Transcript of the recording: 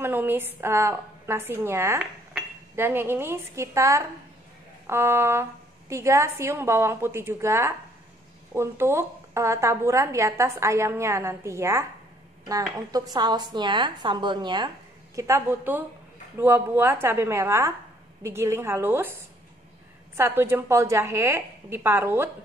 Menumis nasinya. Dan yang ini sekitar 3 siung bawang putih juga untuk taburan di atas ayamnya nanti ya. Nah, untuk sausnya, sambelnya, kita butuh 2 buah cabai merah digiling halus, 1 jempol jahe diparut.